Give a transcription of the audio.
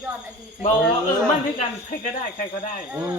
ย้อนอดีตไป บอกว่าเออมันคือกันใครก็ได้ใครก็ได้